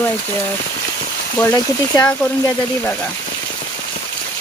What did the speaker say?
व्हायचे. गोल्डन किती सेवा करून घ्यायचा ती बघा.